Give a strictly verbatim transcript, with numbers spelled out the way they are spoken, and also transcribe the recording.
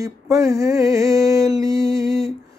पहेली।